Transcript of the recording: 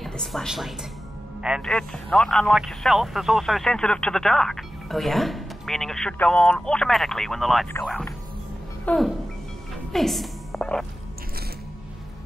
This flashlight. And it, not unlike yourself, is also sensitive to the dark. Oh, yeah? Meaning it should go on automatically when the lights go out. Oh, nice.